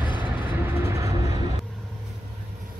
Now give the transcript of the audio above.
(no speech)